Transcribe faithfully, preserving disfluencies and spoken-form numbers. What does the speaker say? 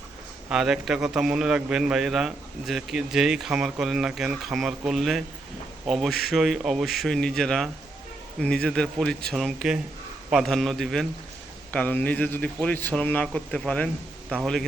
আর একটা কথা মনে রাখবেন ভাইয়েরা, যে কি যেই খামার করেন না কেন, খামার করলে অবশ্যই অবশ্যই নিজেরা নিজেদের পরিশ্রমকে প্রাধান্য দিবেন। কারণ নিজে যদি পরিশ্রম না করতে পারেন তাহলে।